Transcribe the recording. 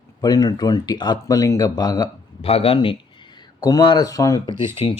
పడినటువంటి ఆత్మలింగ భాగాన్ని కుమారస్వామి ప్రతిష్ఠించారు.